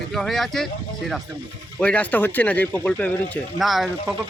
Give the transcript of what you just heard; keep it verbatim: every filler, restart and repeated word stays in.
হয়ে আছে সেই রাস্তাগুলো। ওই রাস্তা হচ্ছে না যে প্রকল্পে বেরোচ্ছে? না, প্রকল্প।